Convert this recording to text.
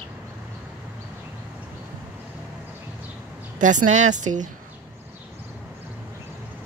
That's nasty.